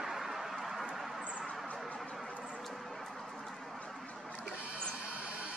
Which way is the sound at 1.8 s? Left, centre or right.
Left.